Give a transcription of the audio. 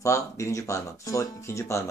Fa birinci parmak, sol ikinci parmak.